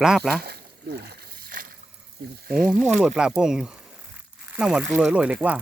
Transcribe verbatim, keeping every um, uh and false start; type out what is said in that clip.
ปลาปลา โอ้นัวลอยปลาโป่งอยู่ น่าว่าลอยลอยเล็กว่า